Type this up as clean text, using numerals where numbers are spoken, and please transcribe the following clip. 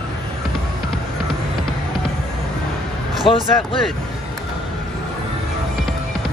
Close that lid.